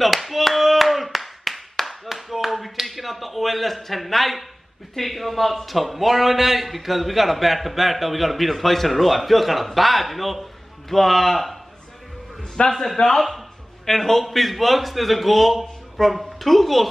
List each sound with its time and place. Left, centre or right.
0.0 s clapping: centre
4.9 s a man's voice: centre
12.6 s a man's voice: left
12.9 s a man's voice: centre
14.2 s a man's voice: centre